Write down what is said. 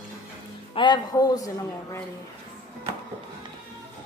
I have holes in them already.